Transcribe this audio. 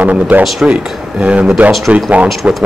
On the Dell Streak, and the Dell Streak launched with